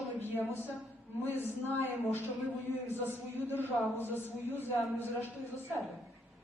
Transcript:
Ми б'ємося, ми знаємо, що ми воюємо за свою державу, за свою землю, зрештою за себе.